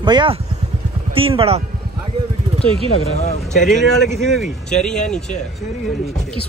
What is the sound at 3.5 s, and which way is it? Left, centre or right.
Speech, centre.